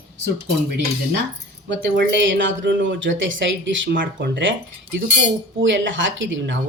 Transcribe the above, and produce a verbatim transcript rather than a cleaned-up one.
ಸುಟ್ಕೊಂಡ್ಬಿಡಿ ಇದನ್ನು. ಮತ್ತು ಒಳ್ಳೆ ಏನಾದ್ರೂ ಜೊತೆ ಸೈಡ್ ಡಿಶ್ ಮಾಡಿಕೊಂಡ್ರೆ, ಇದಕ್ಕೂ ಉಪ್ಪು ಎಲ್ಲ ಹಾಕಿದ್ದೀವಿ ನಾವು.